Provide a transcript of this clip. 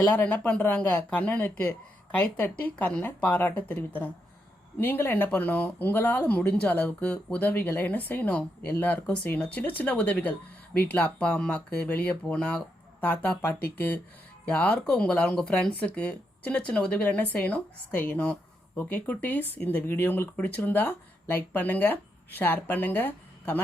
எல்லாரும் என்ன பண்ணுறாங்க? கண்ணனுக்கு கைத்தட்டி கண்ணனை பாராட்டு தெரிவித்தனர். நீங்களும் என்ன பண்ணணும்? உங்களால் முடிஞ்ச அளவுக்கு உதவிகளை என்ன செய்யணும்? எல்லாருக்கும் செய்யணும். சின்ன சின்ன உதவிகள் வீட்டில் அப்பா அம்மாவுக்கு, வெளியே போனால் தாத்தா பாட்டிக்கு, யாருக்கும் உங்களால் உங்கள் ஃப்ரெண்ட்ஸுக்கு சின்ன சின்ன உதவிகள் என்ன செய்யணும்? செய்யணும். ஓகே குட்டீஸ், இந்த வீடியோ உங்களுக்கு பிடிச்சிருந்தா லைக் பண்ணுங்கள், ஷேர் பண்ணுங்கள். கமெண்ட்.